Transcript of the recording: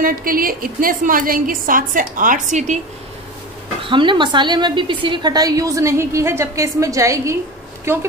Minute के लिए। इतने इसमें आ जाएंगी 7 से 8 सीटी। हमने मसाले में भी पिसी हुई खटाई यूज़ नहीं की है, जबकि इसमें जाएगी, क्योंकि।